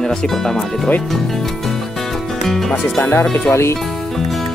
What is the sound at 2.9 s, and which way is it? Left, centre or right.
Speech, left.